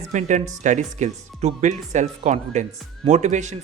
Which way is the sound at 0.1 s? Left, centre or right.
Right.